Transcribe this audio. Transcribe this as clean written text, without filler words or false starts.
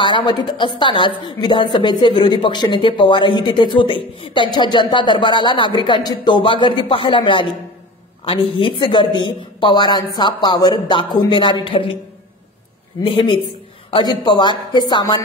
बारामतीत असतानाच विधानसभेचे विरोधी पक्षनेते पवारही तिथेच होते. त्यांच्या जनता दरबाराला नागरिकांची तोबा गर्दी पाहायला मिळाली आणि हीच गर्दी पवारांचा पावर दाखवून देणारी ठरली. नेहमीच अजित पवार हे सामान्य.